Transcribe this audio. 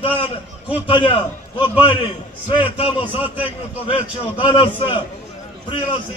Dan kutanja kod Bajri, sve je tamo zategnuto već od danas. Prilazi.